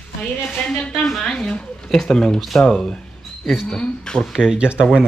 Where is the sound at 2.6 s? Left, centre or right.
Centre.